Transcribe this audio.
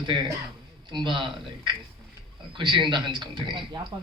ಜೊತೆ ತುಂಬ ಲೈಕ್ ಖುಷಿಯಿಂದ ಹಂಚ್ಕೊತೀನಿ.